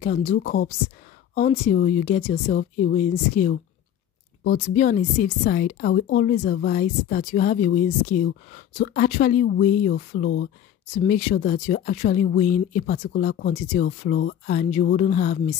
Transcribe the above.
Can do cups until you get yourself a weighing scale. But to be on the safe side, I will always advise that you have a weighing scale to actually weigh your flour, to make sure that you're actually weighing a particular quantity of flour and you wouldn't have mistakes.